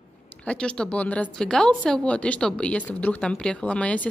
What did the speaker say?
Хочу, чтобы он раздвигался, вот, и чтобы, если вдруг там приехала моя сестра,